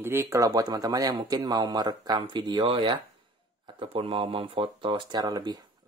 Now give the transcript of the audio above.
Jadi kalau buat teman-teman yang mungkin mau merekam video ya, ataupun mau memfoto secara lebih